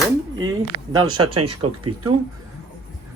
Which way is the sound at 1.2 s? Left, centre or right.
Right.